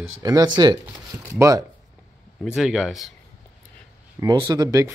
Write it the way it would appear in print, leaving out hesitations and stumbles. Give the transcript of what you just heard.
And that's it. But let me tell you guys, most of the big